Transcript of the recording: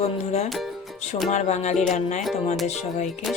বন্ধুরা, সোমার বাঙালি রান্নায় তোমাদের সবাইকে।